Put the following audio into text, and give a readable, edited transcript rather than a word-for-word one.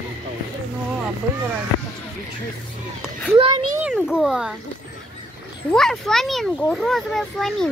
Ну, а было раньше. Фламинго! Вон фламинго, розовое фламинго.